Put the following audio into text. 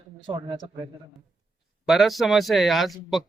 तुम्ही सोडवण्याचा प्रयत्न करणार? बऱ्याच समस्या आहे. आज बघ.